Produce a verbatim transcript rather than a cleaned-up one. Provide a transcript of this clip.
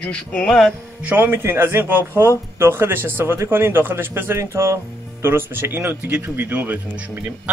جوش اومد، شما می‌تونید از این قاب ها داخلش استفاده کنین، داخلش بذارین تا درست بشه. اینو دیگه تو ویدیو بهتون نشون می‌دیم.